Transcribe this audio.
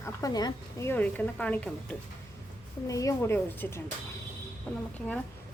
അപ്പം ഞാൻ നെയ്യ് ഒഴിക്കുന്ന കാണിക്കാൻ പറ്റും. അപ്പം നെയ്യും കൂടി ഒഴിച്ചിട്ടുണ്ട്. അപ്പം നമുക്കിങ്ങനെ.